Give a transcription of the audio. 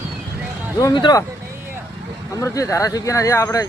જો મિત્રો, અમૃતજી ધારાસભ્યના જે આપણે.